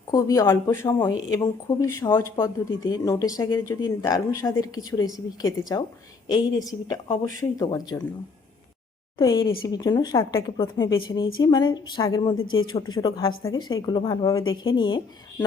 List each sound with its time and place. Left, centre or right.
0.1 s speech: centre
9.1 s a woman's voice: centre